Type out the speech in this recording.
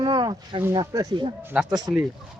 আমি নাচতেছি। নাচতেছিলি?